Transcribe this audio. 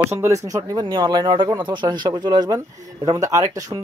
পছন্দ হলে স্ক্রিনশট নেবেন, নিয়ে অনলাইনে অর্ডার করুন অথবা সরাসরি শপে চলে আসবেন। এটার মধ্যে আরেকটা সুন্দর।